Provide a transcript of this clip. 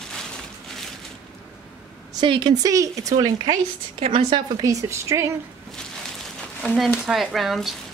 So you can see it's all encased. Get myself a piece of string and then tie it round.